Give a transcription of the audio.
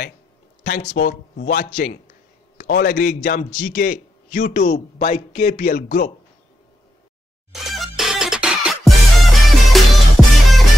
Thanks for watching All Agri Exam GK YouTube by KPL Group.